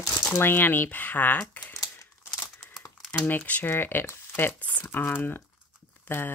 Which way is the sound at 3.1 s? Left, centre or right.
Left.